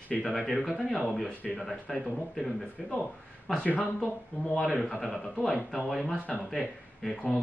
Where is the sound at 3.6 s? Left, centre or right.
Left.